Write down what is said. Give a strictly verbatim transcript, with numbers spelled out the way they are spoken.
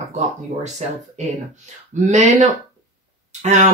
Have gotten yourself in. Men. Um,